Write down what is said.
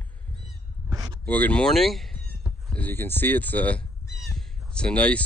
Well, good morning. As you can see, it's a nice